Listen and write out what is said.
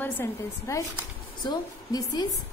Sentence, right? So this is.